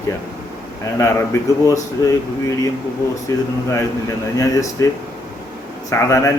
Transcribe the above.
അല്ലാണ്ട് Arabic video post ചെയ്തിട്ടൊന്നും കാര്യമൊന്നുമില്ല. എന്നാൽ ഞാൻ ജസ്റ്റ് സാധാരണ.